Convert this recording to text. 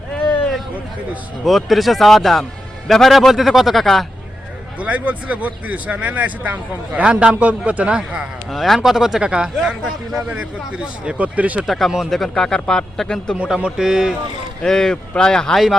3200 চাওয়া দাম। ব্যাপারীরা বলতেছে কত কাকা? দুলাই বলছিল 32, না না এসে দাম কম করে। এখন দাম কম করছে না? হ্যাঁ। এখন কত করছে কাকা? 3031। 3100 টাকা মন। দেখুন কাকার পাটটা কিন্তু মোটামুটি এই প্রায় হাই।